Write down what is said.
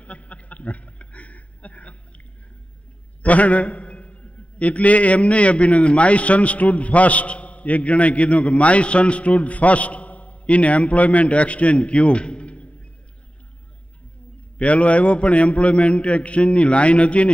પણ એટલે એમને અભિનંદન. My son stood first. એક જણાએ કીધું કે my son stood first in employment exchange queue. પહેલો આવ્યો, પણ એમ્પ્લોયમેન્ટ એક્સચેન્જની લાઈન હતી ને.